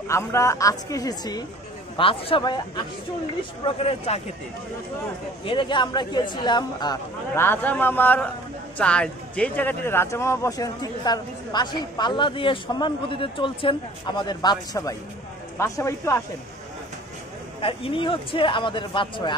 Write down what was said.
আমরা আজকে এসেছি বাদশা ভাই 48 প্রকারের চা খেতে। এর আগে আমরা খেয়েছিলাম রাজা মামার চা, যে জায়গাটিতে রাজা মামা বসেন ঠিক তার পাশেই পাল্লা দিয়ে সমান গতিতে চলছেন আমাদের বাদশা ভাই। বাদশা ভাই একটু আসেন। আর ইনি হচ্ছে আমাদের বাদশা ভাই।